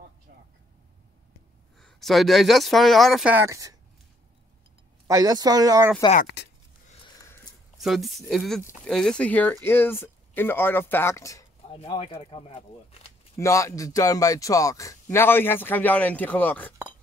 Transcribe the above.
So I just found an artifact. I just found an artifact. So this here is an artifact. Now I gotta come and have a look. Not done by chalk. Now he has to come down and take a look.